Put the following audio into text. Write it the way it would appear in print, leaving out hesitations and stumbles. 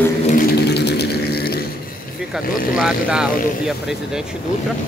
Fica do outro lado da rodovia Presidente Dutra.